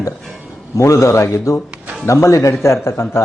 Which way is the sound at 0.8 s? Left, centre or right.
Left.